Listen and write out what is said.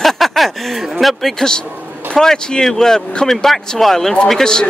Now, because prior to you coming back to Ireland, because